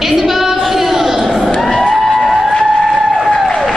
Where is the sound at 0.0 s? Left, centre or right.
Centre.